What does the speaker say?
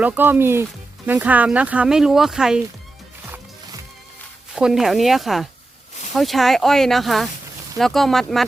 แล้วก็มีแมงคามนะคะ ไม่รู้ว่าใคร คนแถวเนี้ยค่ะ เขาใช้อ้อยนะคะ แล้วก็มัดมัด